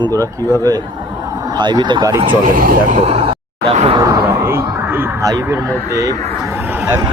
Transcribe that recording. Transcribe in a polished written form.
বন্ধুরা, কিভাবে হাইওয়েতে গাড়ি চলে দেখো। দেখো বন্ধুরা, এই হাইওয়ের মধ্যে।